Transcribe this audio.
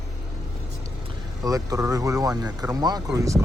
Електрорегулювання керма, круїз.